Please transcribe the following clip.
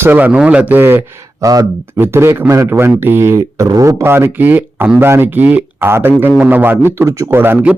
లేకపోతే వ్యతిరేకమైనటువంటి రూపానికి, అందానికి ఆటంకంగా ఉన్న వాటిని తుడుచుకోవడానికి.